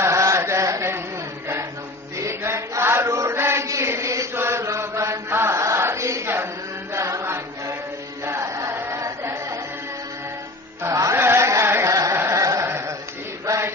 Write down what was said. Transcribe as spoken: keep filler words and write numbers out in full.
இல்லாதெங்கனும் திகழ் அருணகிரி சொரூபன் ஆதி கந்த மங்களில்லாத. சிவ.